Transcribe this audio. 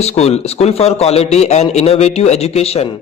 School, School for Quality and Innovative Education.